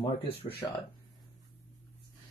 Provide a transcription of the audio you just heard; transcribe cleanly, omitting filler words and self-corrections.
Marcus Rashad.